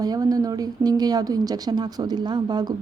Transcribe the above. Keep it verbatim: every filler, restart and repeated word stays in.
ಭಯವನ್ನು ನೋಡಿ, ನಿಂಗೆ ಯಾವುದು ಇಂಜೆಕ್ಷನ್ ಹಾಕ್ಸೋದಿಲ್ಲ, ಬಾ.